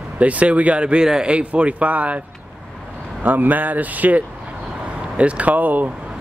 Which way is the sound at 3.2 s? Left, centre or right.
Right.